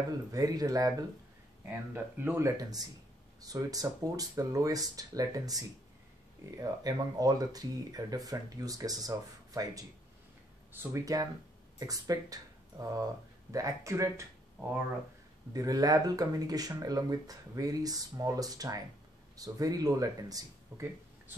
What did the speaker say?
Very reliable and low latency. So it supports the lowest latency among all the three different use cases of 5G. So we can expect the accurate or the reliable communication along with very smallest time, so very low latency. Okay.